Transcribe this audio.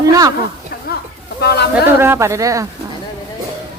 นอก กระเป๋าลำ ไปตู้เด้อ ไปเด้อ